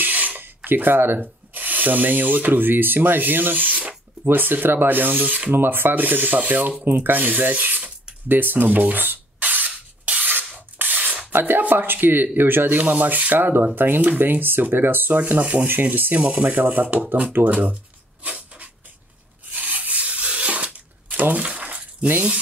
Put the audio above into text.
Que, cara, também é outro vício. Imagina você trabalhando numa fábrica de papel com um canivete desse no bolso. Até a parte que eu já dei uma machucada, ó, tá indo bem. Se eu pegar só aqui na pontinha de cima, ó como é que ela tá cortando toda, ó. Então, nem